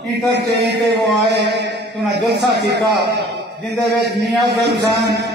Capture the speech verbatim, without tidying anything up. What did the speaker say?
Interchange ते वो आए, उन्हें जलसा किया जिंदे विच मियां अफजल हुसैन।